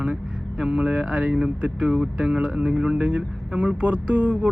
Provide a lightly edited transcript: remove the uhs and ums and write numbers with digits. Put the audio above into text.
നമ്മൾ ആരെങ്കിലും തെറ്റ് കുറ്റങ്ങൾ എന്തെങ്കിലും ഉണ്ടെങ്കിൽ നമ്മൾ പുറത്ത്.